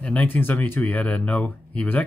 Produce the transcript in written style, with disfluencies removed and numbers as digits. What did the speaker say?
In 1972, he had a no. He was